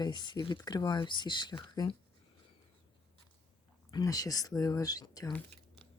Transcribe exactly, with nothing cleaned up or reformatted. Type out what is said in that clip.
Відкриваю всі шляхи на щасливе життя.